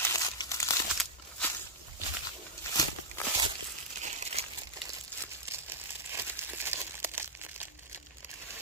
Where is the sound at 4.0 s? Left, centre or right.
Right.